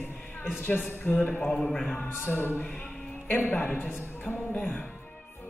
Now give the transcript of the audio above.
It's just good all around. So everybody just come on down.